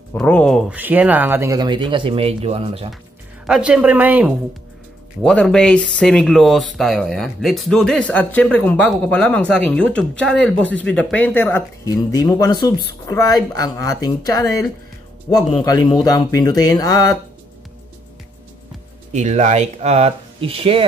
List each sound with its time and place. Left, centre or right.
0.1 s speech: centre
3.4 s speech: centre
19.1 s speech: right